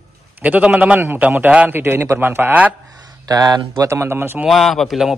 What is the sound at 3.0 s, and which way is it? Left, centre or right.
Speech, right.